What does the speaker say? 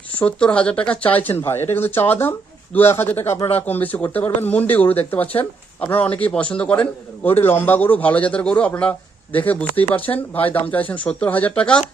70,000 টাকা চাইছেন ভাই। এটা কিন্তু চাওয়া দাম, 2-1 হাজার টাকা আপনারা কম বেশি করতে পারবেন। মুন্ডি গরু দেখতে পাচ্ছেন, আপনারা অনেকেই পছন্দ করেন। গরুটি লম্বা গরু, ভালো জাতের গরু, আপনারা দেখে বুঝতেই পারছেন। ভাই দাম চাইছেন 70,000 টাকা।